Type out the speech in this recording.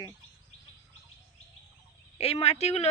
এই মাটিগুলো।